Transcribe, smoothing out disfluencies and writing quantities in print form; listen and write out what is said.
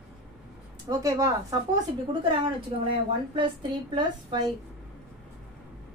ஓகேவா? சப்போஸ் இப்படி கொடுக்குறாங்கன்னு வச்சுக்கோங்களேன், 1 + 3 + 5.